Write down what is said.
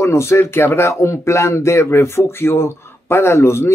Conocer que habrá un plan de refugio para los niños.